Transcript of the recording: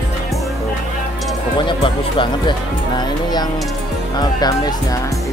Tuh. Pokoknya bagus banget deh. Nah, ini yang gamisnya.